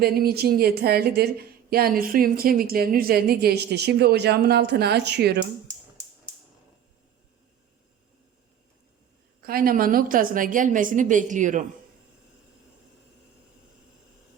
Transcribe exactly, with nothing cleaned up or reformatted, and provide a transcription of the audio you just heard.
Benim için yeterlidir. Yani suyum kemiklerin üzerine geçti. Şimdi ocağımın altını açıyorum. Kaynama noktasına gelmesini bekliyorum.